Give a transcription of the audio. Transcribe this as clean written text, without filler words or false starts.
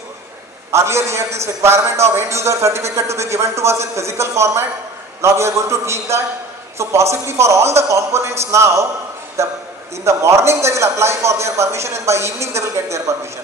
Earlier we had this requirement of end user certificate to be given to us in physical format. Now we are going to tweak that. So possibly for all the components now, in the morning they will apply for their permission and by evening they will get their permission.